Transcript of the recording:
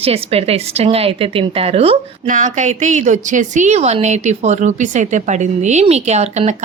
చేసి పెడితే ఇష్టంగా అయితే తింటారు. నాకైతే ఇది వచ్చేసి 184 రూపీస్ అయితే పడింది. మీకు ఎవరికన్నా